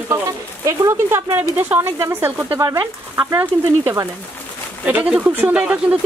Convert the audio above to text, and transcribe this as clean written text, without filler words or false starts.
এগুলো কিন্তু আপনারা বিদেশে অনেক দামে সেল করতে পারবেন, আপনারাও কিন্তু নিতে পারেন। এটা কিন্তু খুব সুন্দর, এটা কিন্তু।